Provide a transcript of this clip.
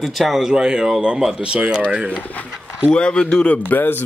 The challenge right here. Hold on, I'm about to show y'all right here. Whoever do the best